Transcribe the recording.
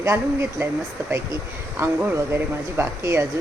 घालून घेतलं आहे मस्तपैकी. आंघोळ वगैरे माझी बाकी आहे अजून.